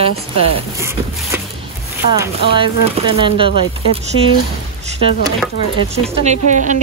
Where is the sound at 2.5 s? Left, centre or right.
Centre.